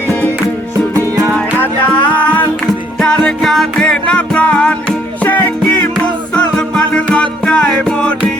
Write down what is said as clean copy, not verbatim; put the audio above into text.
শুনিয়া আজান যার কাঁদে না প্রাণ, সে কি মুসলমান? লজ্জায় মরি।